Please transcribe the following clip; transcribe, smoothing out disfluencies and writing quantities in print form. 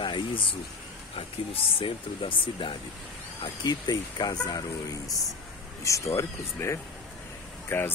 Paraíso, aqui no centro da cidade. Aqui tem casarões históricos, né?